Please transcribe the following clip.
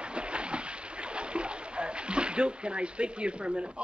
Duke, can I speak to you for a minute?